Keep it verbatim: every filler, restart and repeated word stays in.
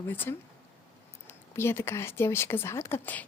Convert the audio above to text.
Подобається. Я така дівчинка-загадка.